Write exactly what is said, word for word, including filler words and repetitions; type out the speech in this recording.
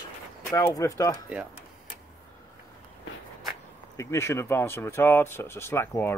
Valve lifter. Yeah. Ignition advance and retard, so it's a slack wire.